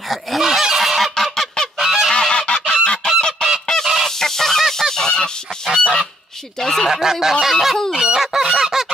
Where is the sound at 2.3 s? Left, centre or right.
Left.